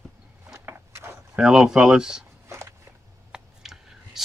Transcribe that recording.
Hello, fellas.